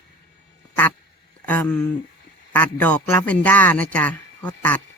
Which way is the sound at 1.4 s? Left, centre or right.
Centre.